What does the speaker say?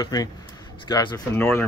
With me. These guys are from Northern.